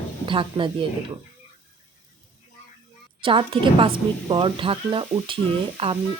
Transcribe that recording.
ঢাকনা দিয়ে দেব। 4 থেকে 5 মিনিট পর ঢাকনা উঠিয়ে আমি